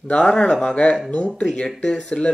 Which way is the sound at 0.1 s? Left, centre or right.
Left.